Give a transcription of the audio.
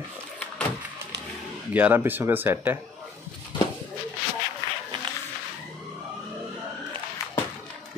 11 पीसों का सेट है।